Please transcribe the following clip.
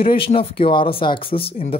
Duration of QRS axis in the